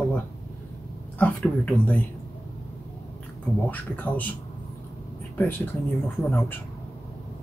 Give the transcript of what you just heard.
Colour after we've done the wash, because it's basically near enough run out.